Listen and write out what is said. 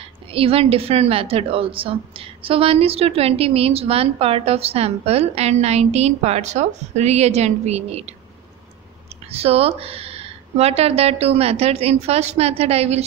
Even different method also. So 1:20 means 1 part of sample and 19 parts of reagent we need. So what are the two methods? In first method I will